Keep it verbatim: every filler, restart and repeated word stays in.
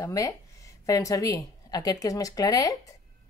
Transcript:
També farem servir aquest que és més claret.